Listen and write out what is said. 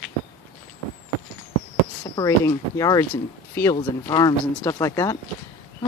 Separating yards and fields and farms and stuff like that.